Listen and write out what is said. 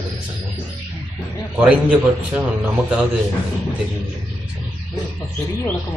சாமி. குறைஞ்சபட்சம் நமக்காவது தெரிஞ்சுக்கணும். பெரிய விளக்கம்.